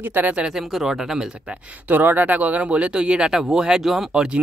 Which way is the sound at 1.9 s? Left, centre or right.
Right.